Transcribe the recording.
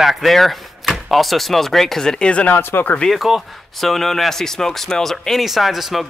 Back there. Also smells great because it is a non-smoker vehicle, so no nasty smoke smells or any signs of smoke.